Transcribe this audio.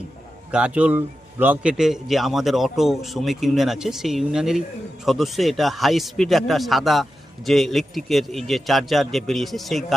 গাজল ব্লকেটে যে আমাদের অটো শ্রমিক ইউনিয়ন আছে, সেই ইউনিয়নেরই সদস্য। এটা হাই স্পিড একটা সাদা যে ইলেকট্রিকের এই যে চার্জার যে বেরিয়েছে, সেই।